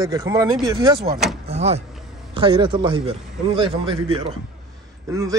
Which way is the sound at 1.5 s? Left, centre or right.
Right.